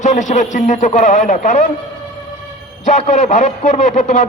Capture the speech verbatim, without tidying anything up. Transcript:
হিসেবে চিহ্নিত করা হয় না, কারণ যা করে ভারত করবে, এটা তোমার।